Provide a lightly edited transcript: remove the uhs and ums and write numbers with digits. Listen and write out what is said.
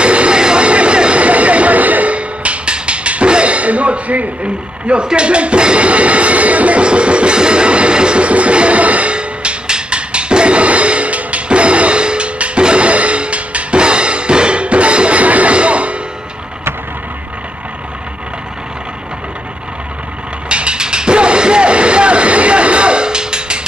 And no chain and yo, skate.